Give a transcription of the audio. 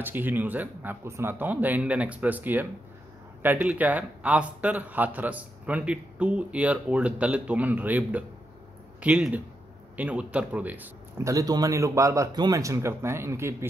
आज की ही न्यूज़ है, मैं आपको सुनाता हूँ। The Indian express की है। टाइटल क्या है? After Hathras 22-year-old Dalit woman raped killed in Uttar Pradesh. Dalit woman ये लोग बार बार क्यों मेंशन करते हैं, इनके